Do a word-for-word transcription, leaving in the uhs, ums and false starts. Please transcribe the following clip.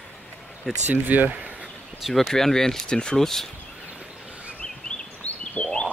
Jetzt sind wir, jetzt überqueren wir endlich den Fluss. Boah.